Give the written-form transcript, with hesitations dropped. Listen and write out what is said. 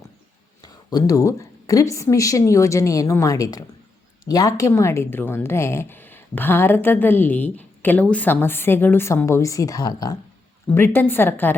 ಒಂದು creeps mission ಯೋಜನೆಯನ್ನು ಮಾಡಿದರು. ಯಾಕೆ ಮಾಡಿದರು ಅಂದರೆ, ಭಾರತದಲ್ಲಿ ಕೆಲವು ಸಮಸ್ಯೆಗಳು ಸಂಭವಿಸಿದಾಗ ಬ್ರಿಟನ್ ಸರ್ಕಾರ.